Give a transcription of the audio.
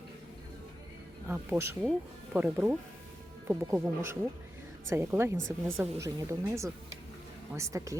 А по шву, по ребру, по боковому шву, це як легінси, вони завужені донизу. Ось такі.